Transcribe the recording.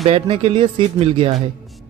बैठने के लिए सीट मिल गया है।